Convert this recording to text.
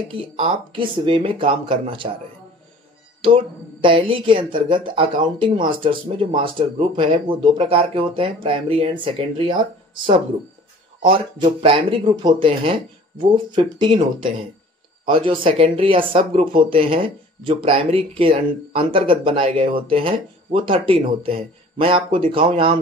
कि आप किस वे में काम करना चाह रहे हैं। तो टैली के अंतर्गत अकाउंटिंग मास्टर्स में जो मास्टर ग्रुप है वो दो प्रकार के होते हैं, primary and secondary और सब ग्रुप। और जो प्राइमरी ग्रुप होते हैं वो 15 होते हैं और जो सेकेंडरी या सब ग्रुप होते हैं जो प्राइमरी के अंतर्गत बनाए गए होते हैं वो 13 होते हैं। मैं आपको दिखाऊं, यहाँ हम